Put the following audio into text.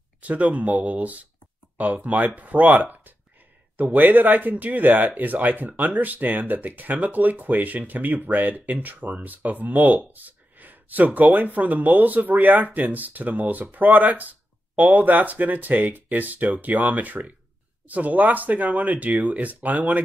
to the moles of my product. The way that I can do that is I can understand that the chemical equation can be read in terms of moles. So going from the moles of reactants to the moles of products, all that's going to take is stoichiometry. So the last thing I want to do is I want to